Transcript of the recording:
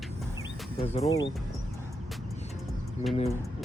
Без ролу. Ми не